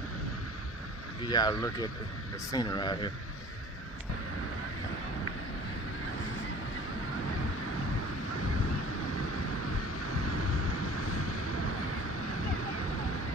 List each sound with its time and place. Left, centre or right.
1.3 s speech: centre
10.1 s vehicle: left